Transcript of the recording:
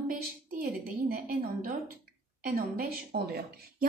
N15, diğeri de yine N14, N15 oluyor.